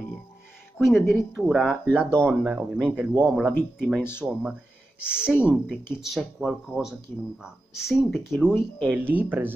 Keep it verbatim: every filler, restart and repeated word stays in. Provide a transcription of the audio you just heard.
Quindi addirittura la donna, ovviamente l'uomo, la vittima, insomma, sente che c'è qualcosa che non va, sente che lui è lì presente.